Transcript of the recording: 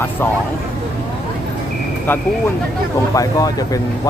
2การพูนตรงไปก็จะเป็นวัด